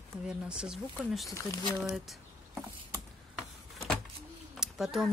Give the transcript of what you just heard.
Наверное, со звуками что-то делает. Потом